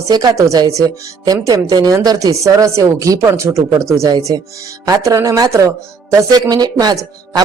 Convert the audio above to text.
શેકાતો જાય છે તેમ તેમ તેની અંદરથી સરસ એવું ઘી પણ છૂટું પડતું જાય છે. માત્ર ને માત્ર 10એક મિનિટમાં જ.